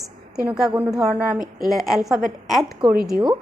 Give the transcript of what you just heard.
তেনেকুৱা কোনো ধৰণৰ আমি এলফাবেট এড কৰি দিওঁ।